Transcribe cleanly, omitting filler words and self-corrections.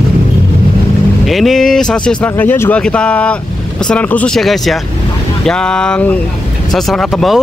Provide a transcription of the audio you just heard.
Ini sasis rangkanya juga kita pesanan khusus ya guys ya. Yang sasis rangka tebal.